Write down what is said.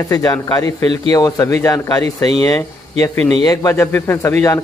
से जानकारी फिल की है वो सभी जानकारी सही है या फिर नहीं। एक बार जब भी फ्रेंड्स सभी जानकारी।